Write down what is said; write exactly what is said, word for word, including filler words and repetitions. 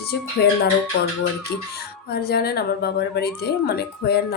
যে খইয়ের নাড়ু করবো আর কি। আর জানেন, আমার বাবার বাড়িতে মানে খইয়ের।